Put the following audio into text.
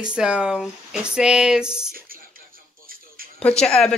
So it says put your oven.